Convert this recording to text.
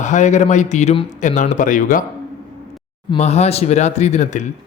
സഹായകരമായി തീരും എന്നാണ് പറയുക. മഹാശിവരാത്രി ദിനത്തിൽ.